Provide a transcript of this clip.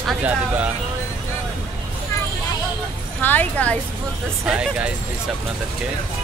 Adiba hi guys বলতেছে। Hi guys this আপনাদেরকে।